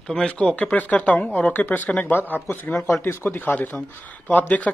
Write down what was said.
तो मैं इसको ओके प्रेस करता हूँ और ओके प्रेस करने के बाद आपको सिग्नल क्वालिटी इसको दिखा देता हूँ। तो आप देख सकते।